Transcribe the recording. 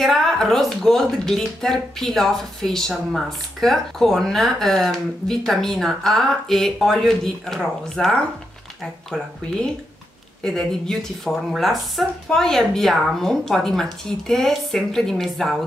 Era Rose Gold Glitter Peel Off Facial Mask con vitamina A e olio di rosa, eccola qui, ed è di Beauty Formulas. Poi abbiamo un po' di matite, sempre di Mesauda.